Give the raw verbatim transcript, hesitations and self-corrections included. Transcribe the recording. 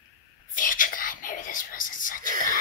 Future guy, maybe this wasn't such a good